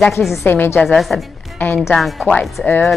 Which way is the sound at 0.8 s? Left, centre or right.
Centre.